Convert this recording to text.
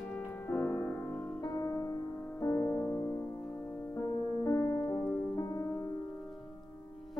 (no speech)